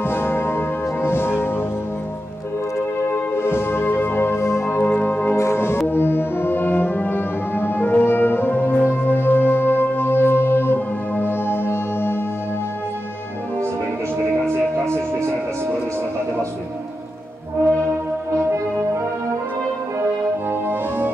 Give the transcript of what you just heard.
Se pregătește delegația Casei Județene de Asigurări de Sănătate Vaslui.